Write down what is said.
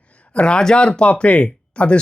রাজার পাপে তাদের।